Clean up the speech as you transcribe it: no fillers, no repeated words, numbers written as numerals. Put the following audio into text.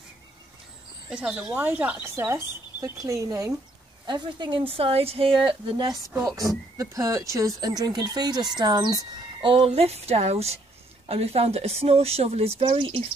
It has a wide access for cleaning. Everything inside here, the nest box, the perches and drink and feeder stands, all lift out, and we found that a snow shovel is very